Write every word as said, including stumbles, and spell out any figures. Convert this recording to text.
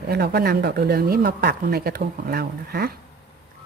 แล้วเราก็นำดอกดาวเรืองนี้มาปักลงในกระทงของเรานะคะ